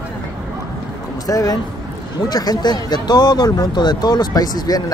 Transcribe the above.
Como ustedes ven, mucha gente de todo el mundo, de todos los países vienen.